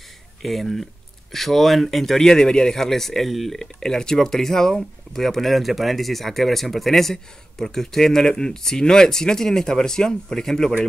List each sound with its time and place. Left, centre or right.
0.4 s speech: centre